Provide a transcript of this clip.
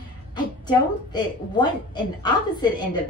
I don't, one, an opposite end of